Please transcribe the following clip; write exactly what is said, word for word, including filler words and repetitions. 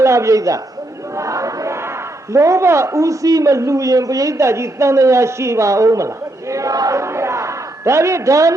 လား ပြိဿ။ လောဘဦးစီးမလှူရင် ပရိသတ်ကြီး တန်တရားရှိပါဦးမလား။ ဒါဖြင့် ဒါ